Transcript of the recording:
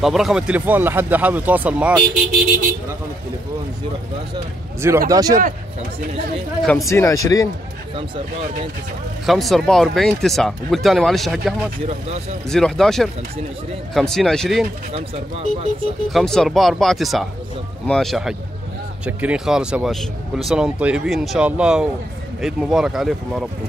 طب رقم التليفون لحد حابب يتواصل معاك. رقم التليفون 011 011 50 20 50 20 544 9. 544 9. وقول تاني معلش يا حاج أحمد. 011 011 50 20 50 20 5449. 5449. بالظبط. ماشي يا حاج، متشكرين خالص يا باشا، كل سنة وأنتم طيبين ان شاء الله، وعيد مبارك عليكم يا رب.